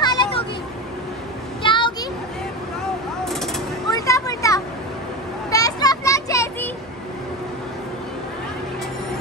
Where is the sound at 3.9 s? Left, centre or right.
Centre.